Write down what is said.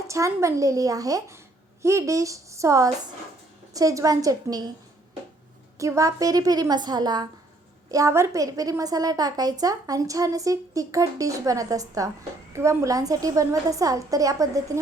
छान बनलेली आहे. ही डिश सॉस, शेजवान चटणी किंवा पेरी पेरी मसाला, यावर पेरी पेरी मसाला टाकायचा आणि छान अशी तिखट डिश बनत असतं. किंवा मुलांसाठी बनवत असाल तर या पद्धतीने.